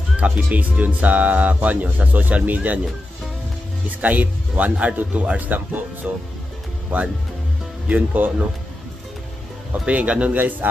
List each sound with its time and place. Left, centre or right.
0.2 s speech: right
4.0 s speech: right
7.9 s speech: right
9.7 s speech: right
10.3 s speech: right